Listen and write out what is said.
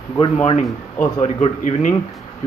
Good morning, oh sorry, good evening.